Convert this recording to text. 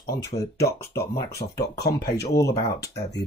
Onto a docs.microsoft.com page all about the